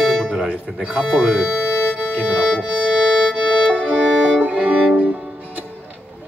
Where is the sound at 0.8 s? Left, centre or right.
Right.